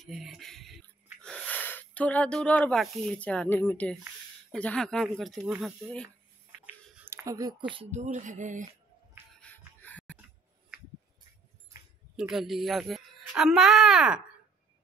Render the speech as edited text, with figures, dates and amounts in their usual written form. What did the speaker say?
है। थोड़ा दूर और बाकी है जाने में, जहाँ काम करते वहाँ पे अभी कुछ दूर है। गली आ गया। अम्मा।